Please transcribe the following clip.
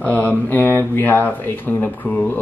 And we have a cleanup crew.